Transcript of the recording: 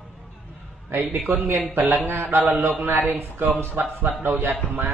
ហើយឌីគុណមានព្រលឹងដល់លោកណារៀងស្គមស្វិតស្វិតដូចអាត្មា។